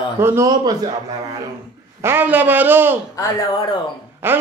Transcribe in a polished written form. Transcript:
Pero no, pues habla varón. ¡Habla varón! Habla varón.